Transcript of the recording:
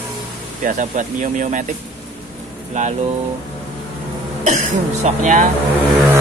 Biasa buat Mio Mio Matic. Lalu soknya.